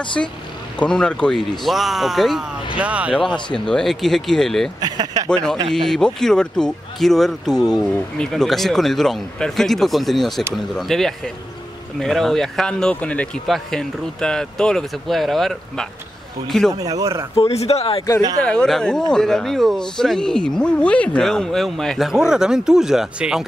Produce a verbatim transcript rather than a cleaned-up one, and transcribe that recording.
Con un arco iris. Wow, ¿Ok? Claro. Me la vas haciendo, ¿eh? equis equis ele. ¿Eh? Bueno, y vos quiero ver tu, quiero ver tu, lo que haces con el dron. Perfecto. ¿Qué tipo de contenido haces con el dron? De viaje. Me grabo viajando con el equipaje en ruta, todo lo que se pueda grabar, va. Publicitame la gorra. Publicita, ah, claro, ahorita la gorra, la gorra del, del amigo Franco. Sí, muy buena. Es un, es un maestro. La gorra también tuya. Sí. Aunque